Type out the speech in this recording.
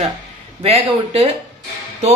வேக விட்டு.